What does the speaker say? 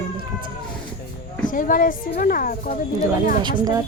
আমাদের কাছে। সেইবার এসেছিল না, কবে দিল? দুয়ারে রেশন দেওয়া।